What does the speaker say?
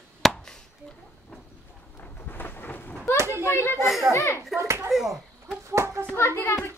कति राम्रो।